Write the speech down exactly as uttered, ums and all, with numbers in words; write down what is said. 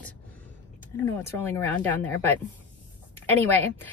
I don't know what's rolling around down there, but anyway.